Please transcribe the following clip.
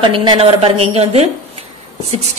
பண்ணீங்கன்னா என்ன வரும் பாருங்க. இங்க வந்து 60.